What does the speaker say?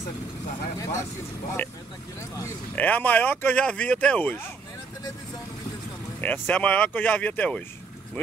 É a maior que eu já vi até hoje. Essa é a maior que eu já vi até hoje.